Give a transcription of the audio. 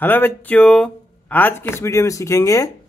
Hello बच्चों, आज की इस वीडियो में सीखेंगे।